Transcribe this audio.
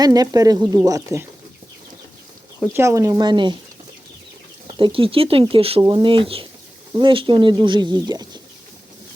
Не перегодувати. Хоча вони в мене такі тітоньки, що вони й лишнього не дуже їдять.